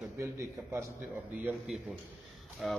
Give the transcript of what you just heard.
To build the capacity of the young people.